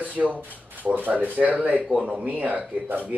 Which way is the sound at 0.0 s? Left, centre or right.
Right.